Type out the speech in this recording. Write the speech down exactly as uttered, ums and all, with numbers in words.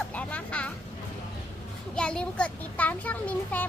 แล้วนะคะ อย่าลืมกดติดตามช่องบินแฟ